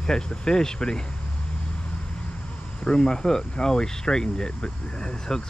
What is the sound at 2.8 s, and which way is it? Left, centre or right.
Speech, left.